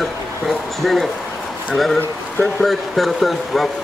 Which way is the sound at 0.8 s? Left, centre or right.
Centre.